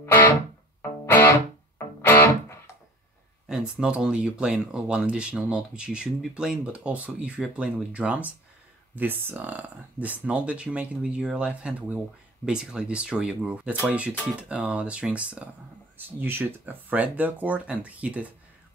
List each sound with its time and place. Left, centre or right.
0.0 s music: left
3.4 s speech: centre
8.9 s speech: right
16.0 s speech: right